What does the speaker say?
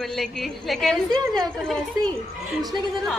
मिलने की, लेकिन ऐसे आ जाया करो, ऐसे ही पूछने की जरूरत।